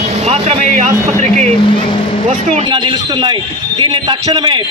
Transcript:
మాత్రమే ఈ ఆసుపత్రికి వస్తూ నిలుస్తున్నాయి. దీన్ని తక్షణమే.